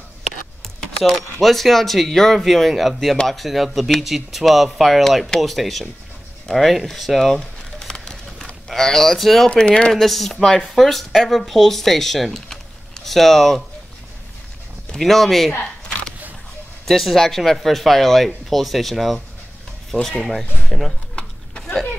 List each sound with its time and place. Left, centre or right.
1.0 s speech: centre
7.9 s a sound: centre
8.6 s speech: centre
9.5 s speech: centre
9.9 s speech: centre
15.0 s speech: centre
16.8 s speech: centre
21.2 s a sound: centre